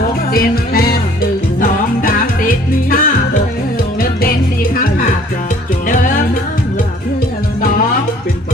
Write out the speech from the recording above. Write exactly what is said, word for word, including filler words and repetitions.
หกเจ็ดแปดหนึ่งสองสามสี่ห้าหกเดินเตะสี่ครั้งค่ะ หนึ่ง สอง